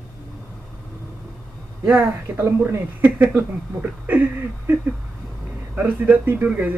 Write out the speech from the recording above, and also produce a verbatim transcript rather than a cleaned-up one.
Ya, kita lembur nih. Lembur. Harus tidak tidur guys.